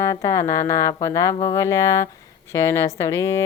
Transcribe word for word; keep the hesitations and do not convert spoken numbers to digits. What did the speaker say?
आता नाना आपदा भोगल्या. शयनस्थळी.